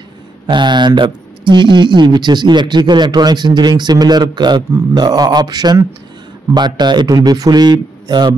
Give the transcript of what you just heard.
And EEE, which is Electrical Electronics Engineering, similar option, but it will be fully